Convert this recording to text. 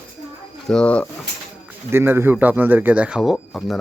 তো দিনের ভিউটা আপনাদেরকে দেখাবো, আপনারা।